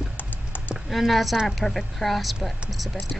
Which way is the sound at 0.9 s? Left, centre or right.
Centre.